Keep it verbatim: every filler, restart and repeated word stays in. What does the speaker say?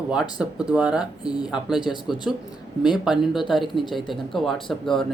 WhatsApp ద్వారా ఈ apply చేసుకోవచ్చు. మే పన్నెండో తారీఖు నుంచి అయితే కనుక వాట్సాప్ గవర్నెన్స్.